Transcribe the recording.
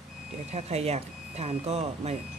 เดี๋ยวถ้าใครอยากทานก็มา